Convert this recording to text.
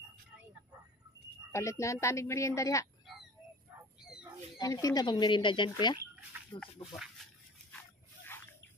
Ay, nako. Palit na ang tanig merienda diha. Ay, nagtinda bang merienda dyan, kuya? Doon sa baba.